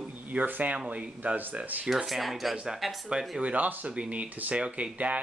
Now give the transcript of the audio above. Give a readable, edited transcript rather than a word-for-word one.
Your family does this. Your family does that. Absolutely. But it would also be neat to say, okay, Dad